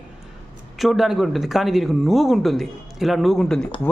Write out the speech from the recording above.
చూడడానికి ఉంటుంది, కానీ దీనికి నూగు ఉంటుంది, ఇలా నూగు ఉంటుంది.